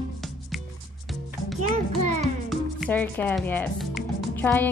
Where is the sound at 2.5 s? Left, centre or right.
Centre.